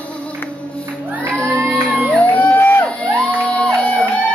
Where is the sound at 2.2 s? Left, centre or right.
Left.